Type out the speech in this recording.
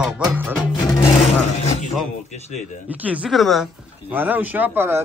Bir xil. 220 voltga ishlaydi. 220. Mana o'sha apparat.